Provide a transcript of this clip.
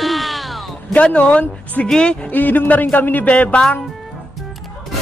Ganon? Sige, iinom na rin kami ni Bebang.